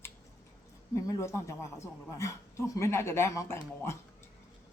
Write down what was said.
ไม่รู้ว่าต่างจังหวัดเขาส่งหรือเปล่า ส่งไม่น่าจะได้มั้งแตงโมอะ